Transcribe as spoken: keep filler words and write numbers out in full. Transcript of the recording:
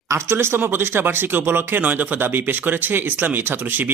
আটচল্লিশতম প্রতিষ্ঠা বার্ষিকী উপলক্ষে নয় দফা দাবি পেশ করেছে ইসলামী ছাত্র শিবির।